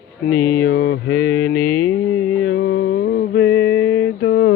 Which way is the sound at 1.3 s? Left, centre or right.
Centre.